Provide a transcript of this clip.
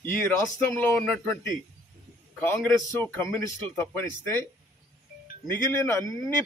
ఈ రాష్ట్రంలో ఉన్నటువంటి కాంగ్రెస్ కమ్యూనిస్టులు తప్పనిస్తే మిగిలిన అన్ని